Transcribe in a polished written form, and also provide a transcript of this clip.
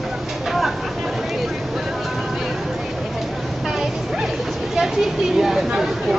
Yeah.